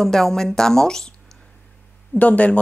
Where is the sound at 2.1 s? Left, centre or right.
Left.